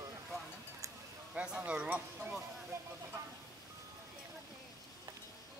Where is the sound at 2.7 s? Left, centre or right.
Right.